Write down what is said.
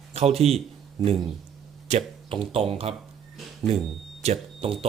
เข้าที่ 1 7 ตรงๆครับ 1 7 ตรงๆ